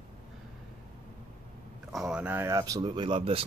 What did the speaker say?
Oh, and I absolutely love this